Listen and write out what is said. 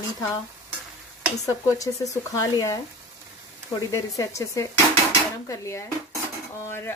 था उस सबको अच्छे से सुखा लिया है, थोड़ी देर इसे अच्छे से गर्म कर लिया है। और